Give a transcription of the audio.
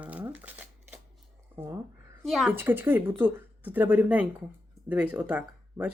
Так. О. Я. І чекай, чекай, бо тут треба рівненько. Дивись, отак. Бачиш?